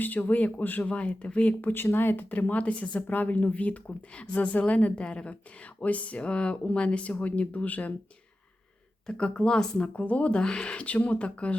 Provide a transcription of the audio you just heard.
Що ви як оживаєте, ви як починаєте триматися за правильну вітку, за зелене дерево. Ось у мене сьогодні дуже така класна колода. Чому так кажу?